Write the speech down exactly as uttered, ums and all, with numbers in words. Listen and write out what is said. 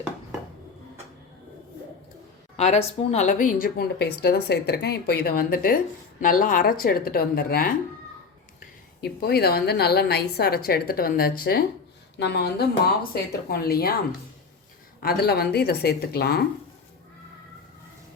அரை ஸ்பூன் அளவு இஞ்சி பூண்டு பேஸ்ட்டு தான் சேர்த்துருக்கேன். இப்போ இதை வந்துட்டு நல்லா அரைச்சி எடுத்துகிட்டு வந்துடுறேன். இப்போது இதை வந்து நல்லா நைஸாக அரைச்சி எடுத்துகிட்டு வந்தாச்சு. நம்ம வந்து மாவு சேர்த்துருக்கோம் இல்லையா, அதில் வந்து இதை சேர்த்துக்கலாம்.